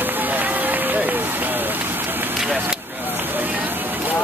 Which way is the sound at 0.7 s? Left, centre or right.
Right.